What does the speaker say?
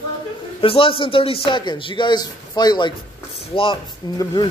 There's less than 30 seconds. You guys fight like flop.